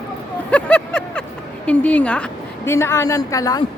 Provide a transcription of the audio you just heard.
Hindi nga. Dinaanan ka lang.